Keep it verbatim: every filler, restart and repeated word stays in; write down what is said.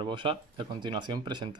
Barbosa y a continuación presenta.